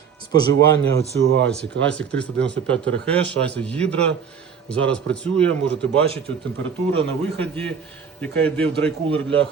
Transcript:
Споживання оцього ASIC. ASIC 395 Terahash, ASIC Hydra. Зараз працює, можете бачити, от температура на виході, яка йде в dry cooler для.